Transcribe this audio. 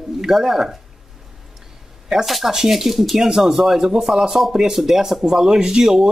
Galera, essa caixinha aqui com 500 anzóis, eu vou falar só o preço dessa com valores de